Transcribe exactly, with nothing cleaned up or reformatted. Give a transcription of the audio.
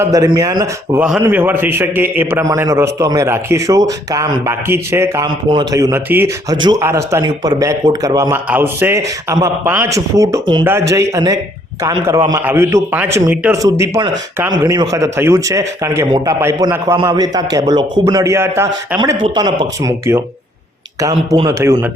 દરમિયાન વાહન વ્યવહાર થઈ શકે એ પ્રમાણેનો રસ્તો અમે રાખીશું. કામ બાકી છે, કામ પૂર્ણ થયું નથી. હજુ આ રસ્તાની ઉપર બે કોટ કરવામાં આવશે. આમાં પાંચ ફૂટ ઊંડા જઈ અને કામ કરવામાં આવ્યું હતું. પાંચ મીટર સુધી પણ કામ ઘણી વખત થયું છે, કારણ કે મોટા પાઇપો નાખવામાં આવ્યા હતા, કેબલો ખૂબ નડ્યા હતા. એમણે પોતાનો પક્ષ મૂક્યો, કામ પૂર્ણ થયું નથી.